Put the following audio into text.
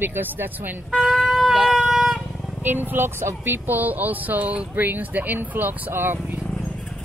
Because that's when the influx of people also brings the influx of